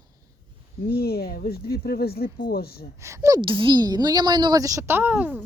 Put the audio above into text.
Ні, ви ж дві привезли позже. Ну, дві. Ну, я маю на увазі, що та.